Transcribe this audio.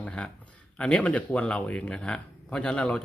นะฮะอันนี้มันจะกวนเราเองนะฮะเพราะฉะนั้นเรา